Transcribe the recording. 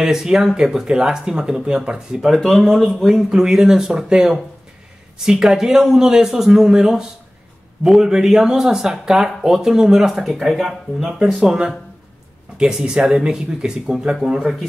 Decían que pues qué lástima que no podían participar. De todos modos los voy a incluir en el sorteo. Si cayera uno de esos números, volveríamos a sacar otro número hasta que caiga una persona que sí sea de México y que sí cumpla con los requisitos.